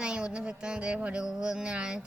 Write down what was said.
이 모든 백성들을 버리고 그늘 아래.